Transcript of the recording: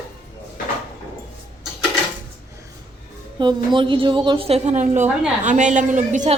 তো মুরগি জবো করছে এখানে হলো, আমি এলাম হলো বিচার।